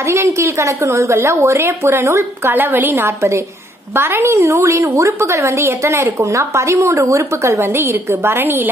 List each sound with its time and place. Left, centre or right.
0.1 s a woman's voice: right
2.5 s a woman's voice: right